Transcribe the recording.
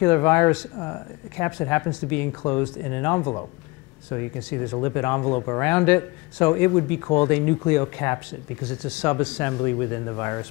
Virus capsid happens to be enclosed in an envelope. So you can see there's a lipid envelope around it. So it would be called a nucleocapsid because it's a subassembly within the virus.